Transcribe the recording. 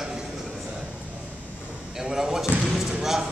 And what I want you to do is to rock.